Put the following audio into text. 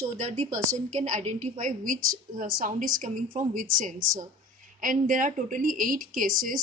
So that the person can identify which sound is coming from which sensor. And there are totally 8 cases.